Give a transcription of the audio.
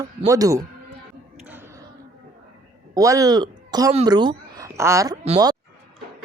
মধু। ওয়াল খমরু, আর মদ।